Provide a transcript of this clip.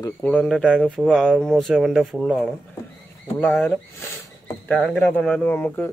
കൂളറിന്റെ tank full almost അവന്റെ ഫുള്ളാണ്. ഫുള്ളായാലും ടാങ്കിനകത്തുണ്ടായാലും നമുക്ക്.